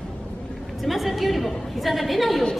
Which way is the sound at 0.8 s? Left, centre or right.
Centre.